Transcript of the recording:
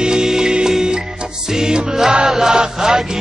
שמלה לחגים.